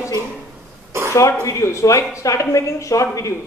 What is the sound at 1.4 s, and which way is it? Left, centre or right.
A man's voice, left.